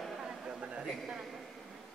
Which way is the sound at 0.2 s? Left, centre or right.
Centre.